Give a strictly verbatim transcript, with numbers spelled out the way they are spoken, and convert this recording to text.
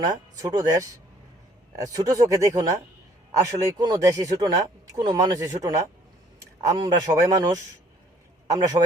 না, ছোট দেশ, ছোটো চোখে দেখো না। আসলে কোনো দেশই ছোটো না, কোনো মানুষই ছোটো না। আমরা সবাই মানুষ, আমরা সবাই।